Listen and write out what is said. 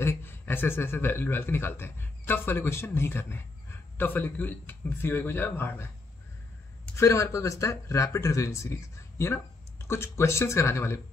ऐसे ऐसे ऐसे वैल्यू डाल के निकालते हैं। टफ वाले क्वेश्चन नहीं करने हैं, टफ वाले PYQ जाए बाहर में। फिर हमारे पास बचता है rapid revision series. ये ना कुछ क्वेश्चंस कराने वाले।